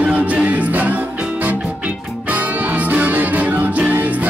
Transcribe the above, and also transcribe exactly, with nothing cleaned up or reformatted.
Little James Brown. I still be little James.